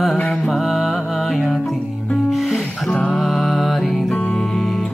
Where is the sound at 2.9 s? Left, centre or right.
Left.